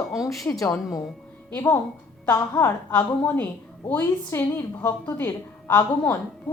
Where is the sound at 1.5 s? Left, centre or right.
Left.